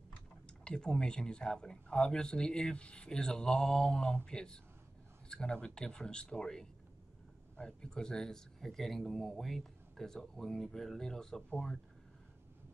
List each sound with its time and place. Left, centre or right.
0.7 s a man's voice: centre